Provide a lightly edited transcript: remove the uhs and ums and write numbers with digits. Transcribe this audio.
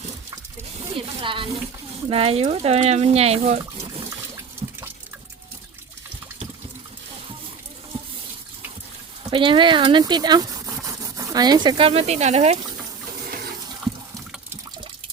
เห็นบักลาน ได้อยู่แต่ว่ามันใหญ่โพด เป็นยังไงเอานั่นติดเอา เอายังสกัดมาติดเอาเลยเฮ้ย